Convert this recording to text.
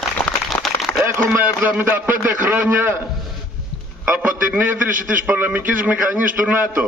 Έχουμε 75 χρόνια από την ίδρυση της πολεμικής μηχανής του ΝΑΤΟ.